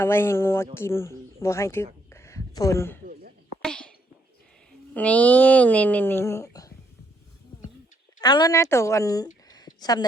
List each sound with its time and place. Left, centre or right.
0.0 s speech: centre
4.9 s speech: centre
8.2 s a woman's voice: centre